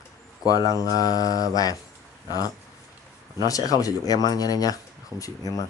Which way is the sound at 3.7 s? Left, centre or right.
Left.